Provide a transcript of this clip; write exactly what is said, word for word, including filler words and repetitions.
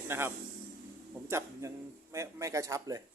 นะครับ ผมจับยังไม่ไม่กระชับเลย